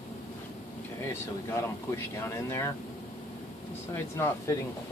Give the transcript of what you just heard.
Okay, so we got them pushed down in there. This side's not fitting